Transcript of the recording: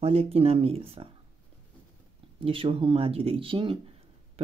Olha aqui na mesa. Deixa eu arrumar direitinho.